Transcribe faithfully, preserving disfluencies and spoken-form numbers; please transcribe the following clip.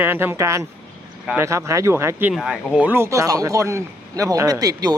งานทำการ ครับ นะครับ หาอยู่หากิน ใช่โอ้โหลูกต้องสองคนแล้วผมไปติดอยู่